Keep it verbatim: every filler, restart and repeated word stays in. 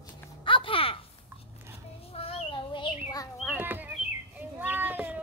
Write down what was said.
I'll pass. Water away, water, water, and water.